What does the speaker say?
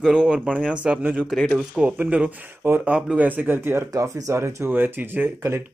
करो और बढ़िया से अपने जो क्रेट है उसको ओपन करो और आप लोग ऐसे करके यार काफ़ी सारे जो है चीज़ें कलेक्ट।